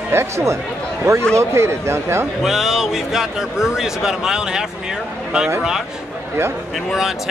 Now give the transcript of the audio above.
Excellent. Where are you located? Downtown? Well, we've got our brewery is about a mile and a half from here in my garage. Yeah. And we're on